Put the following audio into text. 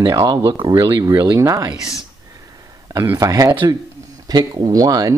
And they all look really, really nice. If I had to pick one,